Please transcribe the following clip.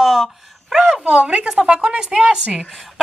Μπράβο, βρήκες το φακό να εστιάσει.